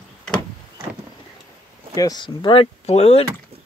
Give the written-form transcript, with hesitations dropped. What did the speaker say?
Get some brake fluid.